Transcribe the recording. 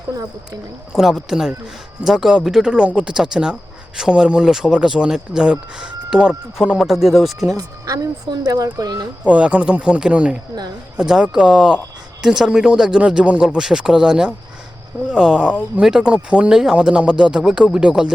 কোনো আপত্তি নাই। কোনো আপত্তি নাই। যাক, ভিডিওটা লং করতে চাচ্ছে না, সময়ের মূল্য সবার কাছে অনেক। যাই হোক, তোমার ফোন নাম্বারটা দিয়ে দাও স্ক্রিনে। আমি ফোন ব্যবহার করি না। ও, এখনও তুমি ফোন কেনো নেই? না। যাই হোক, 3-4 মিনিটের মধ্যে একজনের জীবন গল্প শেষ করা যায় না। মেয়েটার কোনো ফোন নেই, আমাদের নাম্বার দেওয়া থাকবে, কেউ ভিডিও কল।